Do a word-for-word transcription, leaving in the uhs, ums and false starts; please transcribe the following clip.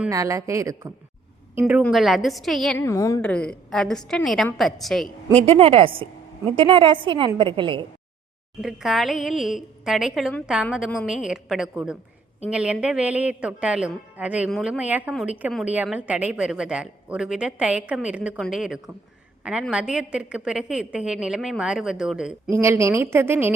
நாளாக இருக்கும். இன்று உங்கள் அதிர்ஷ்ட எண் மூன்று, அதிர்ஷ்ட நிறம் பச்சை. மிதுன ராசி. மிதுன ராசி நண்பர்களே, இன்று காலையில் தடைகளும் தாமதமுமே ஏற்படக்கூடும். நீங்கள் எந்த வேலையை தொட்டாலும் அதை முழுமையாக முடிக்க முடியாமல் தடை வருவதால் ஒருவித தயக்கம் இருந்து கொண்டே இருக்கும். ஆனால் மதியத்திற்கு பிறகு இத்தகைய நிலைமை மாறுவதோடு நீங்கள் நினைத்தது.